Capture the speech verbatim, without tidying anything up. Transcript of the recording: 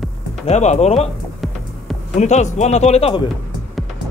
Ne bor, to'g'rimi? Unitaz, vanna tualet axir bu.